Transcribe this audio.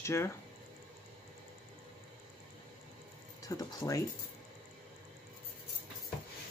To the plate.